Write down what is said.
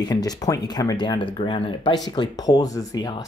You can just point your camera down to the ground and it basically pauses the